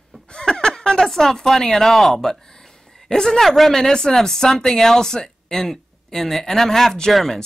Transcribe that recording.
That's not funny at all, but isn't that reminiscent of something else and I'm half German,